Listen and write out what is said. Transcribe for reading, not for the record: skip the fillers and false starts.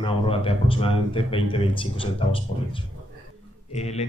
Un ahorro de aproximadamente 20-25 centavos por litro.